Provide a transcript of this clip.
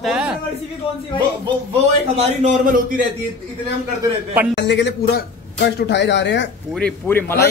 Controversy भी कौन सी भाई? वो एक हमारी नॉर्मल होती रहती है, इतने हम करते रहते हैं। डालने के लिए पूरा कष्ट उठाए जा रहे हैं। पूरी पूरी मलाई।